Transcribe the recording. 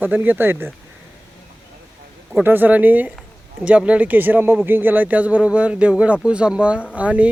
उत्पादन घेता येतं. कोठार सरांनी जे आपल्याकडे केशर आंबा बुकिंग केला आहे, त्याचबरोबर देवगड हापूस आंबा आणि.